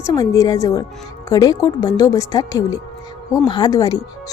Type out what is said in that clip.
मंदिराजवळ कडेकोट बंदोबस्तात ठेवले व महाद्वारी.